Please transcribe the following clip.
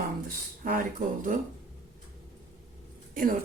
Tamamdır. Harika oldu. En orta.